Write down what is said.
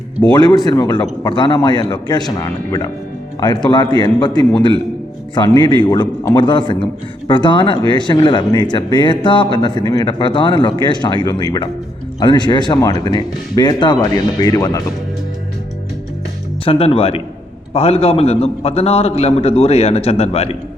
ബോളിവുഡ് സിനിമകളുടെ പ്രധാനമായ ലൊക്കേഷനാണ് ഇവിടം. 1983 സണ്ണി ഡിയോളും അമൃത സിംഗും പ്രധാന വേഷങ്ങളിൽ അഭിനയിച്ച ബേതാബ് എന്ന സിനിമയുടെ പ്രധാന ലൊക്കേഷനായിരുന്നു ഇവിടം. അതിനുശേഷമാണ് ഇതിനെ ബേതാബ് വാലി എന്ന പേര് വന്നതും. ചന്ദൻവാരി പഹൽഗാമിൽ നിന്നും 16 കിലോമീറ്റർ ദൂരെയാണ് ചന്ദൻവാരി.